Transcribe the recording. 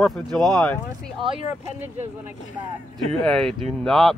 4th of July. I want to see all your appendages when I come back. Do not.